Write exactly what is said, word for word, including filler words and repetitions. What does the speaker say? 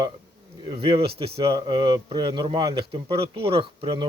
Вивестися е, при нормальних температурах, при